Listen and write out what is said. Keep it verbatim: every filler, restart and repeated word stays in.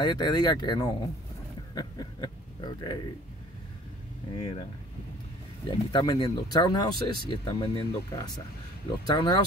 Nadie te diga que no. Ok. Mira. Y aquí están vendiendo townhouses y están vendiendo casas. Los townhouses.